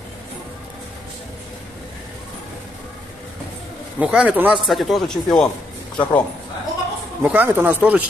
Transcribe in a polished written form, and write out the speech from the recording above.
Мухаммед у нас, кстати, тоже чемпион. Шахром. Мухаммед у нас тоже